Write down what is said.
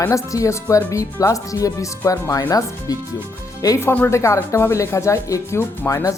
Minus three a square b plus three a b square minus b cube. এই ফর্মুলাটাকে আরেকটাভাবে লেখা যায়, এ cube minus.